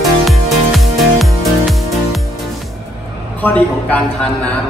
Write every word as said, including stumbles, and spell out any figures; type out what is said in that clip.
ข้อดีของการทานน้ำ